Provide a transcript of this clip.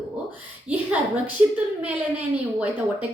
ಈಗ ರಕ್ಷಿತನ ಮೇಲೇನೆ ನೀವು, ಆಯ್ತಾ, ಹೊಟ್ಟೆ.